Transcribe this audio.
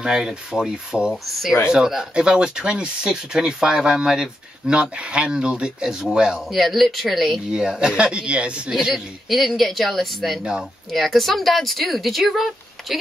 Married at 44. So you're over that. If I was 26 or 25, I might have not handled it as well. Yeah, literally. Yeah. Yes, literally. You didn't get jealous then? No. Yeah, because some dads do. Did you, Rod? Did you